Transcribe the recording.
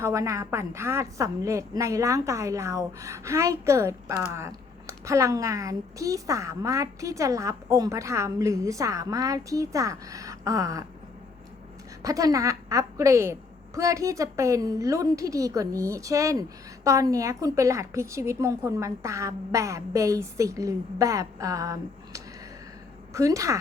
ภาวนาปั่นธาตุสำเร็จในร่างกายเราให้เกิด พลังงานที่สามารถที่จะรับองค์พระธรรม หรือสามารถที่จะ พัฒนาอัปเกรด เพื่อที่จะเป็นรุ่นที่ดีกว่านี้ เช่น ตอนนี้คุณเป็นรหัสพลิกชีวิตมงคลมันตาแบบ basic หรือแบบ พื้นฐาน